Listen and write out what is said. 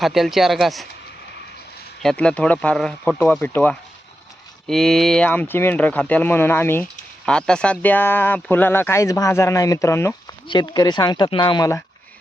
खात्याला चार घास, ह्यातलं थोडंफार फुटवा फिटवा हे आमची मेंढरं खात्याला म्हणून आम्ही आता सध्या फुलाला काहीच बाजार नाही मित्रांनो. शेतकरी सांगतात ना आम्हाला.